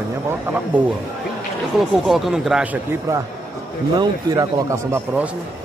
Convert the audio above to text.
A bola tava boa. Ele colocando um graxa aqui pra não tirar a colocação da próxima.